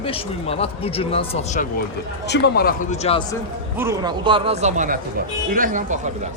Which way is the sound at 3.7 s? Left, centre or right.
Centre.